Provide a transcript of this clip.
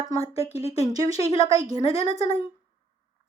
आत्महत्या केली त्यांच्याविषयी हिला काही घेणं देणंच नाही.